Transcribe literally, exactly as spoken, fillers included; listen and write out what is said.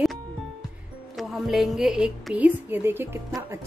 तो हम लेंगे एक पीस। ये देखिए कितना अच्छा।